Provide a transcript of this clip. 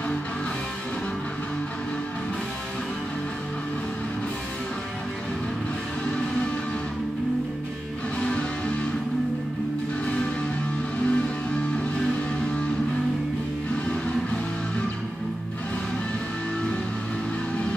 (no speech)